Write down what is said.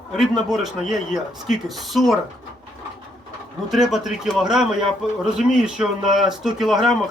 Рибна борошно є. Скільки? 40. Ну треба 3 кілограми. Я розумію, що на 100 кілограмах.